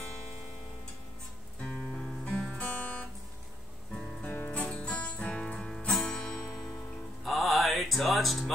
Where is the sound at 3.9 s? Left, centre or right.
Centre.